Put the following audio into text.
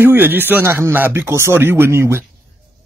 Ihe uye ji si onye ahụ na biko, sorry, iwe n'iwe.